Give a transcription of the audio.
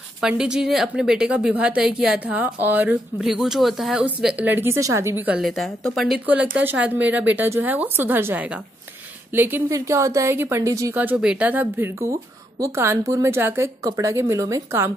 पंडित जी ने अपने बेटे का विवाह तय किया था और भृगु जो होता है उस लड़की से शादी भी कर लेता है। तो पंडित को लगता है शायद मेरा बेटा जो है वो सुधर जाएगा। लेकिन फिर क्या होता है कि पंडित जी का जो बेटा था भृगु, वो कानपुर में जाकर कपड़ा के मिलों में काम।